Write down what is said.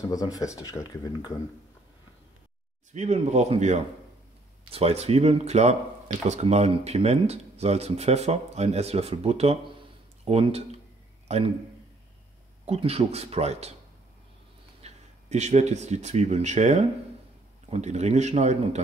Was an Festigkeit gewinnen können. Zwiebeln brauchen wir 2 Zwiebeln, klar, etwas gemahlenen Piment, Salz und Pfeffer, einen Esslöffel Butter und einen guten Schluck Sprite. Ich werde jetzt die Zwiebeln schälen und in Ringe schneiden und dann